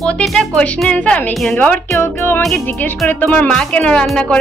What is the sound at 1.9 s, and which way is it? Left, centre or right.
Speech, left.